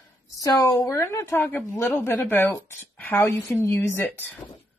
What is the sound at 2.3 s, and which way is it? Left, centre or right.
A woman's voice, left.